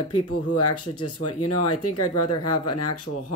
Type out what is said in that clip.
People who actually just went, you know, I think I'd rather have an actual home.